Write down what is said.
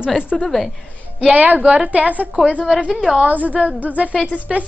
Mas tudo bem. E aí agora tem essa coisa maravilhosa dos efeitos especiais.